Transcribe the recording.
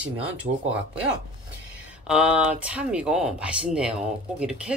드시면 좋을 것 같고요. 참 이거 맛있네요. 꼭 이렇게.